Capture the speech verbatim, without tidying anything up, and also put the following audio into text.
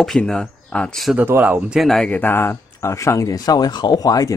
品呢啊吃的多了，我们今天来给大家啊上一点稍微豪华一点。